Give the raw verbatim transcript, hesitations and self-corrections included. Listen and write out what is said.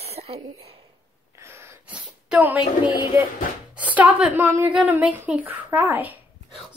Don't make me eat it. Stop it, Mom. You're gonna make me cry.